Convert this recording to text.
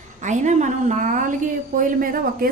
అయినా మనం 4 పొయ్యిల మీద ఒకే.